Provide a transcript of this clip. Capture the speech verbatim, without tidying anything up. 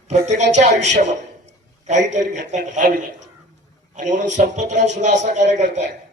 प्रत्येकाच्या आयुष्यामध्ये काहीतरी घटना घडावी लागते आणि म्हणून संपतराव सुद्धा असा कार्यकर्ता आहे.